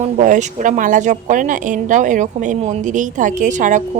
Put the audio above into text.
বয়স্করা মালা জপ করে না, এনরাও এরকম এই মন্দিরেই থাকে সারাক্ষণ।